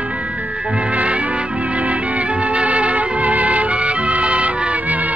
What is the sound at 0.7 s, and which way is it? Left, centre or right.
Music, right.